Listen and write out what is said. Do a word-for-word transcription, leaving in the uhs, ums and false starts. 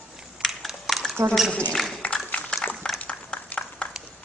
Thirty fifteen.